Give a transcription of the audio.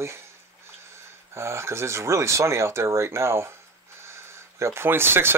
Because it's really sunny out there right now. We got 0.6